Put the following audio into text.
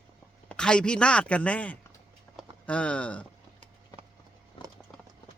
ใครพินาศกันแน่ เออ